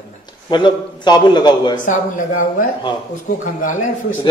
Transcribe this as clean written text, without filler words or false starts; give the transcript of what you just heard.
मतलब साबुन लगा हुआ है, साबुन लगा हुआ है, हाँ। उसको खंगालें, फिर।